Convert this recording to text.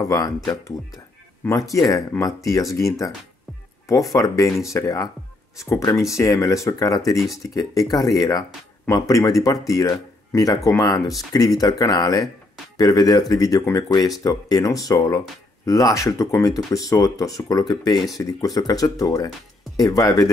Avanti a tutte. Ma chi è Matthias Ginter? Può far bene in Serie A? Scopriamo insieme le sue caratteristiche e carriera, ma prima di partire, mi raccomando, iscriviti al canale per vedere altri video come questo e non solo. Lascia il tuo commento qui sotto su quello che pensi di questo calciatore e vai a vedere.